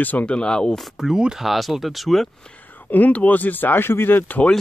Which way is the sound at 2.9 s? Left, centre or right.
Left.